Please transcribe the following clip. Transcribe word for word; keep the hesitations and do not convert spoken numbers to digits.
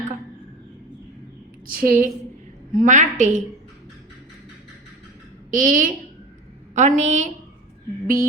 છે. માટે એ અને બી.